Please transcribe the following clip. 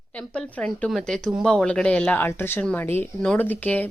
Temple front ಮತ್ತು ತುಂಬ ಒಳಗಡೆ ಎಲ್ಲ ಆಲ್ಟ್ರೇಷನ್ ಮಾಡಿ ನೋಡೋದಕ್ಕೆ.